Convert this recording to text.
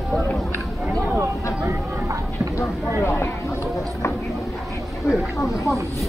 对，放。